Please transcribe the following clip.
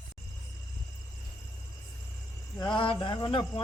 આ ડ્રાઈવરને.